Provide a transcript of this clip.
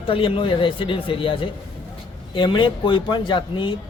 Totally એમનો residence area છે. એમણે કોઈ પણ જાતની